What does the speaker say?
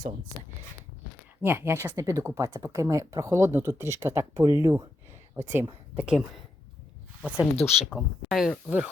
Сонце. Ні, я зараз не піду купатися, поки ми прохолодно, тут трішки отак поллю оцим таким оцим душиком. Вверху.